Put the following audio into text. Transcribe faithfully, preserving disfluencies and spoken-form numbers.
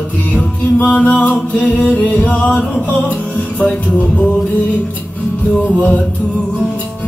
Te mana o te re aroha, whai tō ore no atu.